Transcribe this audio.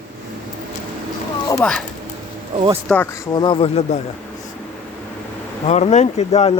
Оба! Ось так вона виглядає. Гарненька, ідеальна.